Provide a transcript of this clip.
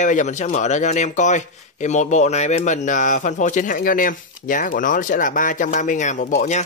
Bây giờ mình sẽ mở ra cho anh em coi. Thì một bộ này bên mình phân phối chính hãng cho anh em, giá của nó sẽ là 330.000 một bộ nha.